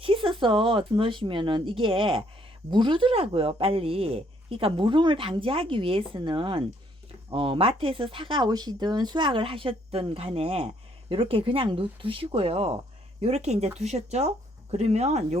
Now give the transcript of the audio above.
씻어서 넣으시면은 이게 무르더라고요, 빨리. 그러니까 무름을 방지하기 위해서는 마트에서 사가 오시든 수확을 하셨든 간에 이렇게 그냥 두시고요. 이렇게 이제 두셨죠? 그러면.